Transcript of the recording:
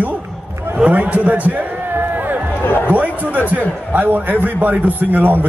You going to the gym? Going to the gym. I want everybody to sing along with.